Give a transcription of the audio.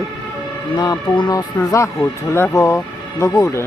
Na północny zachód, lewo do góry.